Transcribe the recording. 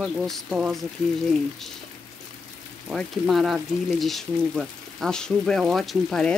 Gostosa aqui, gente. Olha que maravilha de chuva. A chuva é ótima, parece.